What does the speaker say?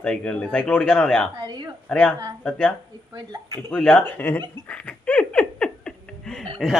സൈക്കിളിൽ. സൈക്കിൾ ഓടിക്കാൻ അറിയാ? അറിയോ. അറിയാ? സത്യ? ഇപ്പൊ ഇല്ല. ഇപ്പൊ ഇല്ല.